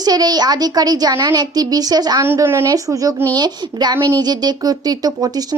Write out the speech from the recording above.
এই আধিকারিক জানান, একটি বিশেষ আন্দোলনের সুযোগ নিয়ে গ্রামে নিজেদের কর্তৃত্ব প্রতিষ্ঠা।